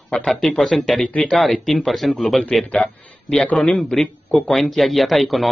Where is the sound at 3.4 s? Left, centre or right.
Left.